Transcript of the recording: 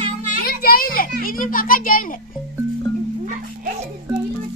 ಇದು ಜೈಲ್, ಇಲ್ಲಿ ಪಕ್ಕ ಜೈಲ್.